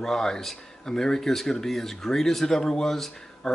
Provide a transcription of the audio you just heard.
Rise. America is going to be as great as it ever was. Our